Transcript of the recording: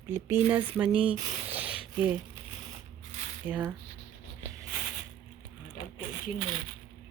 Pilipinas man ni. Yeah. Yeah. Dagko jino.